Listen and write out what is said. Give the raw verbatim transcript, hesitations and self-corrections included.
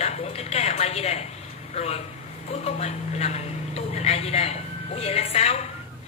Đó của Thích Ca A Di Đà, rồi cuối cùng là mình tu thành A Di Đà. Ủa vậy là sao?